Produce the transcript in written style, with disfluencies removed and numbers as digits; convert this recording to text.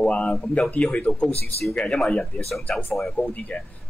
啊，咁有啲去到高少少嘅，因為人哋想走貨又高啲嘅。